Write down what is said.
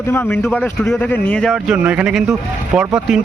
প্রতিমা মিন্টু পালের স্টুডিও থেকে নিয়ে যাওয়ার জন্য এখানে কিন্তু পরপর তিনটে।